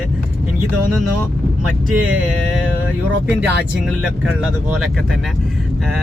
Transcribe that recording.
എനിക്ക് തോന്നുന്നു മറ്റ് യൂറോപ്യൻ രാജ്യങ്ങളിലൊക്കെ ഉള്ളതുപോലൊക്കെ തന്നെ.